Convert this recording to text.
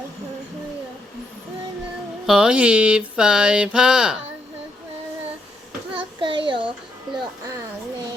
หอหีบใส่ผ้า พระกโยเรืออ่างเน